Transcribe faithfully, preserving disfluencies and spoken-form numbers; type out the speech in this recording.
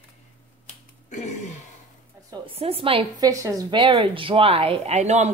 So since my fish is very dry, I know I'm